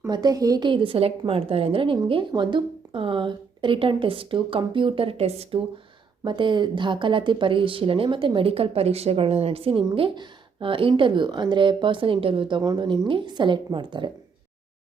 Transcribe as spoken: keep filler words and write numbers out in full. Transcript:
ಮತ್ತು ಹೇಗೆ ಇದು ಸೆಲೆಕ್ಟ್ ಮಾಡ್ತಾರೆ ಅಂದರೆ, ನಿಮಗೆ ಒಂದು return test, computer test ಮತ್ತು ದಾಖಲಾತಿ ಪರಿಶೀಲನೆ ಮತ್ತು ಮೆಡಿಕಲ್ ಪರೀಕ್ಷೆಗಳನ್ನ ನಡೆಸಿ ನಿಮಗೆ ಇಂಟರ್ವ್ಯೂ, ಅಂದರೆ ಪರ್ಸನಲ್ ಇಂಟರ್ವ್ಯೂ ತೊಗೊಂಡು ನಿಮಗೆ ಸೆಲೆಕ್ಟ್ ಮಾಡ್ತಾರೆ.